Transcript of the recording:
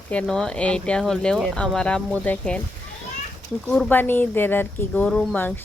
কেন এইটা হলেও আমার আম্মু দেখেন কুরবানি ঈদের আর কি গরু মাংস।